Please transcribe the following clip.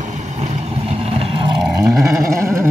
(no speech)